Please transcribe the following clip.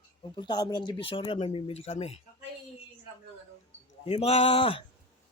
Pupunta kami ng Divisoria, mamimili kami. Yung mga.